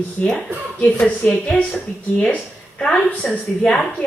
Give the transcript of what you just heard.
Στοιχεία και οι θρασιακές αποικίες κάλυψαν στη διάρκεια.